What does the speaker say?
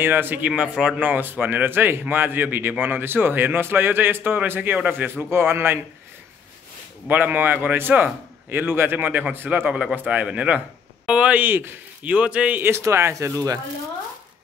यहाँनिर सिक्किममा फ्रड नहोस् भनेर चाहिँ म आज यो भिडियो बनाउँदैछु। हेर्नुहोस् ल, यो चाहिँ यस्तो रहेछ कि एउटा फेसबुकको अनलाइनबाट मगाएको रहेछ। यो लुगा चाहिँ म देखाउँदैछु ल तपाईँलाई कस्तो आयो भनेर। अब यो चाहिँ यस्तो आएछ लुगा।